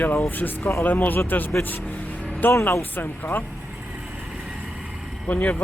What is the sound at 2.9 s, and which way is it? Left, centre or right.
Speech, left.